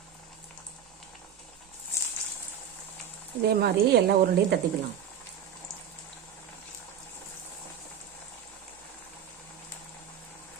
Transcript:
இதே மாதிரி எல்லா உருண்டையும் தட்டிக்கலாம்.